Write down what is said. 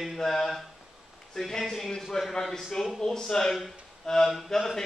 So he came to England to work at rugby school. Also, the other thing.